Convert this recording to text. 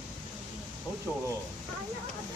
好久了。